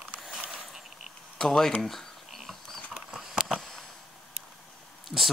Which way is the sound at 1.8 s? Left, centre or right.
Centre.